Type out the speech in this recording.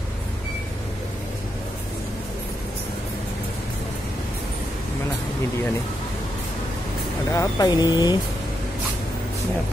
Gimana? Ini dia nih. Ada apa ini? Ini apa?